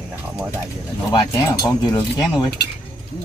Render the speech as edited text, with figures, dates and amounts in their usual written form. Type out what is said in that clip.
Họ mở tay về là Nồi ba chén rồi con chưa được chén luôn đi.